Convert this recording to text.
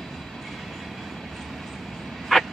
(no speech)